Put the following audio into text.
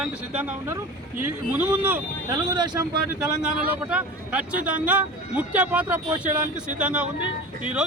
సిద్ధంగా ఉన్నారు. ఈ ముందు ముందు తెలుగుదేశం పార్టీ తెలంగాణ లోపల ఖచ్చితంగా ముఖ్య పాత్ర పోషించడానికి సిద్ధంగా ఉంది. ఈరోజు.